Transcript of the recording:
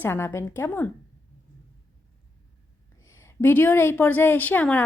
জানাবেন কেমন। ভিডিওর এই পর্যায়ে এসে আমার